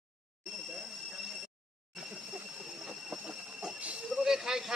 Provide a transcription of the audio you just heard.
គេខៃ។